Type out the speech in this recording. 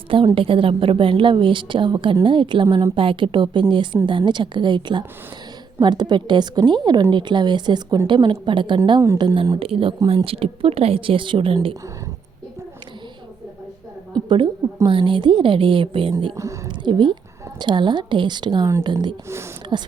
ఉంటాయి కదా రబ్బర్ బ్యాండ్లో, వేస్ట్ అవ్వకుండా ఇట్లా మనం ప్యాకెట్ ఓపెన్ చేసిన దాన్ని చక్కగా ఇట్లా మడత పెట్టేసుకుని రెండు ఇట్లా వేసేసుకుంటే మనకు పడకుండా ఉంటుందన్నమాట. ఇది ఒక మంచి టిప్పు, ట్రై చేసి చూడండి. ఇప్పుడు ఉప్మా అనేది రెడీ అయిపోయింది. ఇవి చాలా టేస్ట్గా ఉంటుంది.